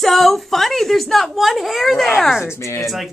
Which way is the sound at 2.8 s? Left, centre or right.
Centre.